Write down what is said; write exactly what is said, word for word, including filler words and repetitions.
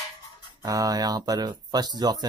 यहाँ पर फर्स्ट जो ऑप्शन।